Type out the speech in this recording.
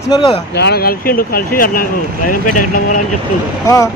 కదా. ఆడ కలిసిండు, కలిసి నాకు రంగంపేట ఎట్లా పోవాలని చెప్తుండు.